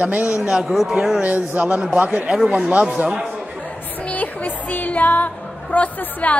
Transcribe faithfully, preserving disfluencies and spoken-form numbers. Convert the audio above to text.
The main uh, group here is uh, Lemon Bucket. Everyone loves them. Сміх, весілля, просто свято.